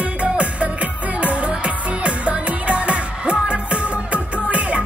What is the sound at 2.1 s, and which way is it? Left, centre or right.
Music, right.